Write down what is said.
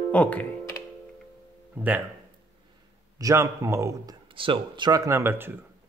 Okay, then jump mode. So track number 2.